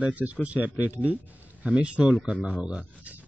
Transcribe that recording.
RHS को separately हमें solve करना होगा।